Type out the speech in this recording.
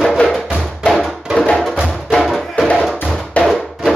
(no speech)